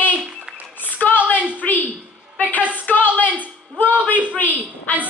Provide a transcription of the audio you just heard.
Scotland free, because Scotland will be free and